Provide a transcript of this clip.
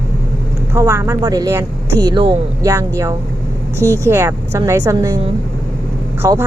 เพราะว่ามันบ่ได้แล่นที่โล่งอย่างเดียว ที่แคบส่ำใดส่ำหนึ่ง เขาพ